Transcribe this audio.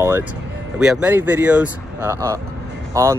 It. We have many videos on